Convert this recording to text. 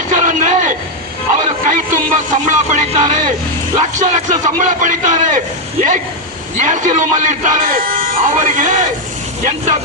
ಅಂದ್ರೆ ಅವರು ಕೈ ತುಂಬ ಸಂಬಳ ಪಡೀತಾರೆ, ಲಕ್ಷ ಲಕ್ಷ ಸಂಬಳ ಪಡೀತಾರೆ, AC ರೂಮಲ್ಲಿ ಇರ್ತಾರೆ. ಅವರಿಗೆ ಎಂತ.